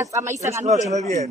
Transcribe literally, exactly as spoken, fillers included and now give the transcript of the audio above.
Tsamaisang.